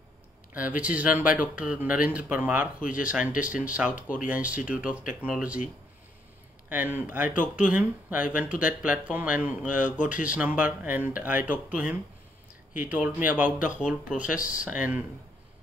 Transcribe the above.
which is run by Dr. Narendra Parmar, who is a scientist in South Korea Institute of Technology. And I talked to him. I went to that platform and got his number, and I talked to him. He told me about the whole process and